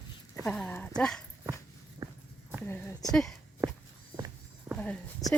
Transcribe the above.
가자. 그렇지. 그렇지.